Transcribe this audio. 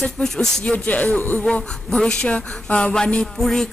सचमुच वो भविष्यवाणी पूरी।